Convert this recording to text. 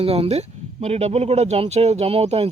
ఉంది. మరి డబ్బులు కూడా జమ అవుతాయని.